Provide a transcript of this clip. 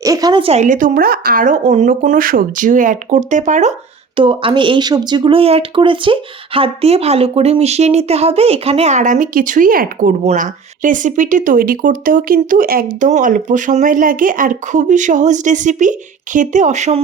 এখানে চাইলে তোমরা আরও অন্য কোনো সবজিও অ্যাড করতে পারো। তো আমি এই সবজিগুলোই অ্যাড করেছি। হাত দিয়ে ভালো করে মিশিয়ে নিতে হবে। এখানে আর আমি কিছুই অ্যাড করব না। রেসিপিটি তৈরি করতেও কিন্তু একদম অল্প সময় লাগে আর খুবই সহজ রেসিপি, খেতে অসম্ভব।